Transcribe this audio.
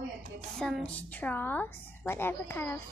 Some straws, whatever kind of.